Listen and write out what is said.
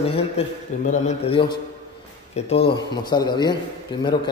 Mi gente, primeramente Dios, que todo nos salga bien. Primero que